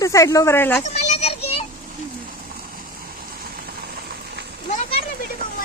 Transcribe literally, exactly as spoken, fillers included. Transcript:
साईडला उभं राहिला. मला तर घे. मला काढ ना.